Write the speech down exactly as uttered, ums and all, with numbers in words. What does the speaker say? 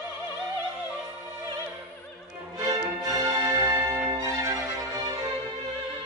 (no speech)